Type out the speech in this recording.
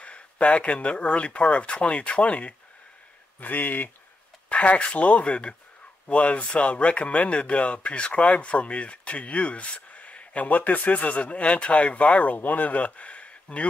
Back in the early part of 2020, the Paxlovid was recommended, prescribed for me to use. And what this is is an antiviral, one of the new